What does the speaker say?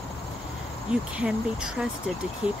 You can be trusted to keep